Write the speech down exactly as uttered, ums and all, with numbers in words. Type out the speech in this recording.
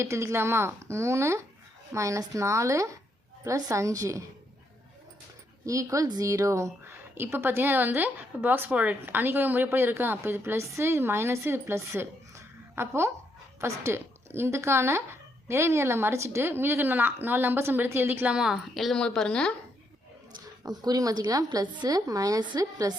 எழுதிக்கலாமா? மூணு மைனஸ் நாலு ப்ளஸ் அஞ்சு ஈக்குவல் ஜீரோ. இப்போ பார்த்தீங்கன்னா, இது வந்து பாக்ஸ் ப்ராடக்ட் அணிக்கோவை முறைப்படி இருக்கா? அப்போ இது ப்ளஸ்ஸு, இது மைனஸு, இது ப்ளஸ்ஸு. அப்போது ஃபஸ்ட்டு இதுக்கான நிறை நிரலை மறைச்சிட்டு மீதிக்கு நா- நாலு நம்பர்ஸ் நம்ம எடுத்து எழுதிக்கலாமா? எழுதும் போது பாருங்கள், குறி மாற்றிக்கலாம். Plus, minus, plus.